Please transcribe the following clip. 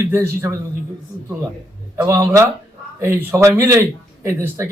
দেশ হিসাবে তোলা এবং আমরা এই সবাই মিলেই এই দেশটাকে।